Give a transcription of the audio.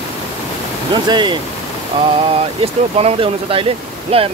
जुन चाहिँ यस्तो बनाउँदै हुनुहुन्छ दाइले। ल।